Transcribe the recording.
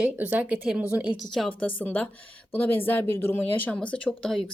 Özellikle Temmuz'un ilk 2 haftasında buna benzer bir durumun yaşanması çok daha yüksek.